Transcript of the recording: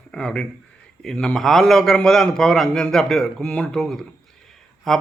அப்படின்னு. நம்ம ஹாலில் உட்காரும்போது அந்த பவர் அங்கேருந்து அப்படியே கும்முன்னு தூக்குது.